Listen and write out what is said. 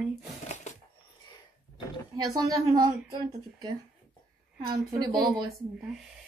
야, 선장, 넌 좀 이따 줄게. 한 둘이 먹어보겠습니다.